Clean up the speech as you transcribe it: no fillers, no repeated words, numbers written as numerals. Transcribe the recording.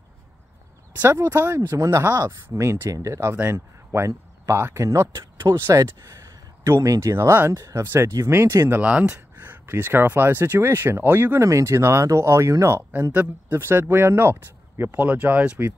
Several times. And when they have maintained it, I've then went back and not said, don't maintain the land. I've said, you've maintained the land. Please clarify the situation. Are you going to maintain the land or are you not? And they've said, we are not. We apologise. We've